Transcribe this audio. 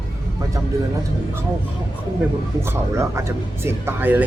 ประจำเดือนแล้วถึงเข้าขึ้นไปบนภูเขาแล้วอาจจะเสี่ยงตายอะไร